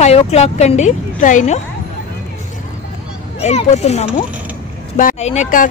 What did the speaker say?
5 o'clock అండి train, వెళ్ళిపోతున్నాము. Train ఎక్కాక.